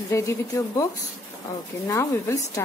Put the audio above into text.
Ready with your books? Okay, now we will start.